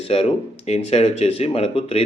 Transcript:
చేశారు. ఇన్సైడ్ వచ్చేసి మనకు త్రీ.